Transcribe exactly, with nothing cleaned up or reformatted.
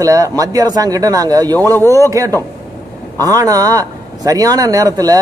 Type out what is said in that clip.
மத்திய அரசாங்க கிட்ட நாங்க எவ்வளவோ கேட்டோம். ஆனா சரியான நேரத்துல.